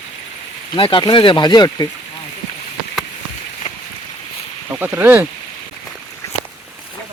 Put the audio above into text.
नाही काटलं नाही, ते भाजी वाटते. चौकात रे.